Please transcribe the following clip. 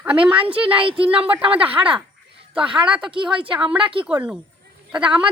আমি মানছি না এই 3 নম্বরটা আমাদের হাড়া, তো হাড়া তো কি হয়েছে, আমরা কি করলুম? তাতে আমাদের।